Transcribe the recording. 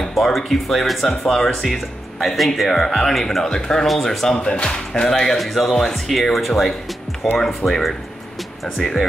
Barbecue flavored sunflower seeds. I think they are. I don't even know. They're kernels or something. And then I got these other ones here, which are like corn flavored. Let's see, there.